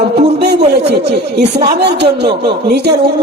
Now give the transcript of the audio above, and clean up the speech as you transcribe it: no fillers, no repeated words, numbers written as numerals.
পূর্বেই বলেছি, ইসলামের জন্য নিজের।